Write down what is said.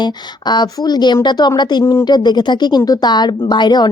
ফুল গেমটা তো আমরা 3 মিনিটের দেখে থাকি, কিন্তু তার বাইরে।